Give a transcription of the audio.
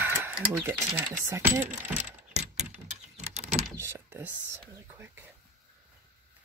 I will get to that in a second. Shut this really quick.